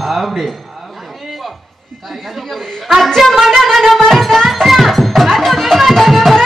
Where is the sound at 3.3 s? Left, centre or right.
Centre.